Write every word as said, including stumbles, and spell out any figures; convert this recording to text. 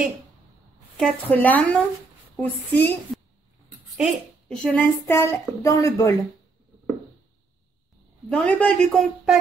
Quatre lames aussi et je l'installe dans le bol. Dans le bol du compact.